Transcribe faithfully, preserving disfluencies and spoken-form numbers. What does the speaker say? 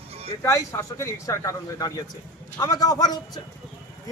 এটাই শাসকের ঈর্ষার কারণ হয়ে দাঁড়িয়েছে। আমাকে অফার হচ্ছে।